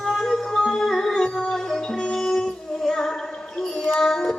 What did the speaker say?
คนลอยเปรียบเพียง